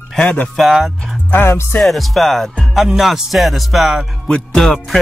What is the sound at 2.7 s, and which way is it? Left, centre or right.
Music, centre.